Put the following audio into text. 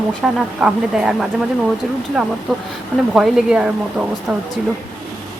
মশা না কামড়ে দেয়। আর মাঝে মাঝে নড়েচড়ে উঠছিলো, আমার তো মানে ভয় লেগে যাওয়ার মতো অবস্থা হচ্ছিলো।